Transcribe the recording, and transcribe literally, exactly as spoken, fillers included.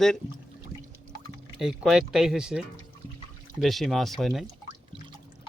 এই কয়েকটাই হয়েছে, বেশি মাছ হয় নাই।